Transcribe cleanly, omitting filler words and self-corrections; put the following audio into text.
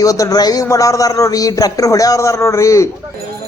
ಇವತ್ತು ಡ್ರೈವಿಂಗ್ ಮಾಡೋರ್ದಾರ ನೋಡ್ರಿ, ಈ ಟ್ರ್ಯಾಕ್ಟರ್ ಹೊಡ್ಯಾವ್ರದಾರ ನೋಡ್ರಿ.